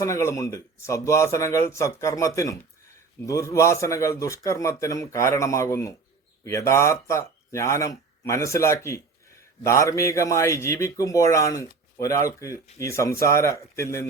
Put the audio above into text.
വാസനകളുമുണ്ട്. സദ്വാസനകൾ സത്കർമ്മത്തിനും ദുർവാസനകൾ ദുഷ്കർമ്മത്തിനും കാരണമാകുന്നു. യഥാർത്ഥ ജ്ഞാനം മനസ്സിലാക്കി ധാർമ്മികമായി ജീവിക്കുമ്പോഴാണ് ഒരാൾക്ക് ഈ സംസാരത്തിൽ നിന്ന്.